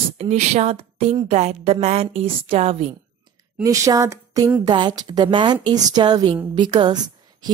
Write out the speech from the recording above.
Nishad think that the man is starving? Nishad think that the man is starving because he